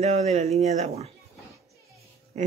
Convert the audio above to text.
Lado de la línea de agua.